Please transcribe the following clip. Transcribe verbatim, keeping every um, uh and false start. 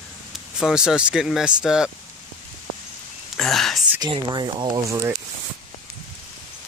Phone starts getting messed up. Ah, it's getting rain all over it.